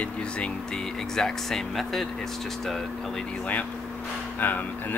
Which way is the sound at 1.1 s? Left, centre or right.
Centre.